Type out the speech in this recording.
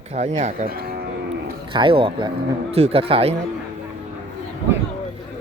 ขายยากครับ ขายออกแหละถือกระขายนะครับ